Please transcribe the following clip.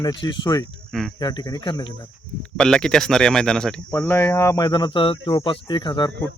पाण्याची सोय या ठिकाणी करण्यात येणार आहे. पल्ला किती असणार या मैदानासाठी? पल्ला ह्या मैदानाचा जवळपास 1000 फूट.